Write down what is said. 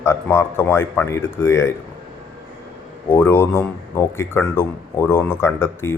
ആത്മാർത്ഥമായി പണിയെടുക്കുകയായിരുന്നു. ഓരോന്നും നോക്കിക്കണ്ടും ഓരോന്ന് കണ്ടെത്തിയും.